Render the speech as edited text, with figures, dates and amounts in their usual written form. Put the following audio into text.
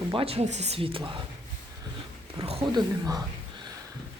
Побачила це світло. Проходу нема.